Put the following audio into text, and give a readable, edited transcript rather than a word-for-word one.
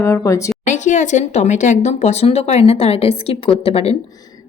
ব্যবহার করেছি। অনেকেই আছেন টমেটো একদম পছন্দ করেন না, তারা এটা স্কিপ করতে পারেন।